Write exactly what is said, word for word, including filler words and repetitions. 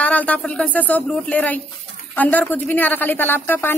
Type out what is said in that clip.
अल्ताफ से सब लूट ले रही, अंदर कुछ भी नहीं आ रहा, खाली तालाब का पानी।